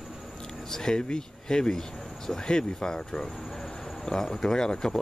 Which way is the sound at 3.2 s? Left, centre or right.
Centre.